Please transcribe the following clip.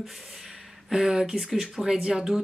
Qu'est-ce que je pourrais dire d'autre?